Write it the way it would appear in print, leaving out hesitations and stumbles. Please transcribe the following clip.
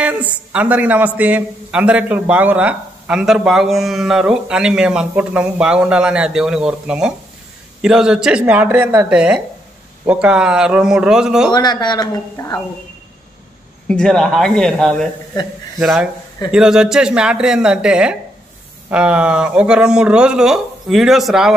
Friends అందరికీ నమస్తే. అందరు ఎట్లు బాగురా? అందరు బాగున్నారు అని మేము అనుకుంటున్నాము. బాగుండాలని ఆ దేవుని కోరుతున్నాము. ఈరోజు వచ్చేసి మ్యాటర్ ఏంటంటే, ఒక 2-3 రోజులు జర ఆగే రాదే జర. ఈరోజు వచ్చేసి మ్యాటర్ ఏంటంటే, ఒక 2-3 రోజులు వీడియోస్ రావు.